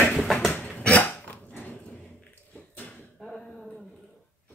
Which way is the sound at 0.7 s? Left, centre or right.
Left.